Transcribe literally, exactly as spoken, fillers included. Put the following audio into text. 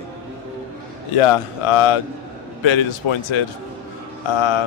Yeah, uh, bitterly disappointed. Um,